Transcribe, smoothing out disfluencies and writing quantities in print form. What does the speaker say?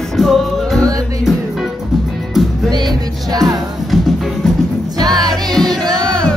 Loving you, baby child. Tied it up.